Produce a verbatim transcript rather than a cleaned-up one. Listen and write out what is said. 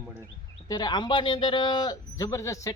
મળે છે? અત્યારે આંબાની અંદર જબરજસ્ત.